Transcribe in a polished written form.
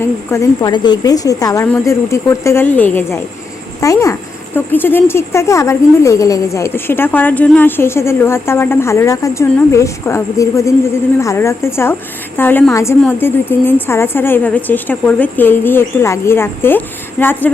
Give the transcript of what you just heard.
কদিন পরে দেখবে সেই তাওয়ার মধ্যে রুটি করতে গেলে লেগে যায়, তাই না? তো কিছুদিন ঠিক থাকে, আবার কিন্তু লেগে লেগে যায়। তো সেটা করার জন্য আর সেই সাথে লোহার তাওয়াটা ভালো রাখার জন্য বেশ দীর্ঘদিন যদি তুমি ভালো রাখতে চাও তাহলে মাঝে মধ্যে 2-3 দিন ছাড়া ছাড়া এভাবে চেষ্টা করবে তেল দিয়ে একটু লাগিয়ে রাখতে। রাত্রে।